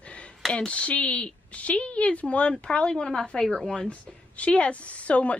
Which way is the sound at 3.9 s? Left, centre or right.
Left.